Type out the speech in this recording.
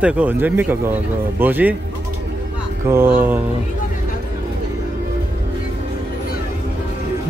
그때 그 언제입니까? 그 뭐지?